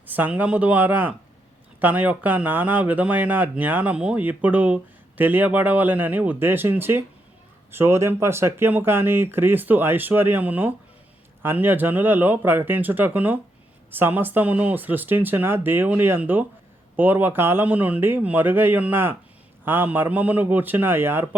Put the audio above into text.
సంఘము ద్వారా తన యొక్క నానా విధమైన జ్ఞానము ఇప్పుడు తెలియబడవలెనని ఉద్దేశించి, శోధింప శక్యము కాని క్రీస్తు ఐశ్వర్యమును అన్యజనులలో ప్రకటించుటకును, సమస్తమును సృష్టించిన దేవుని యందు పూర్వకాలము నుండి మరుగైయున్న ఆ మర్మమును గూర్చిన.